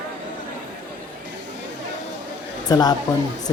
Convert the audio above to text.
चला आपण.